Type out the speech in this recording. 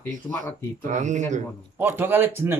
Cuma lagi dihitung kan ngono. Padha kali jeneng.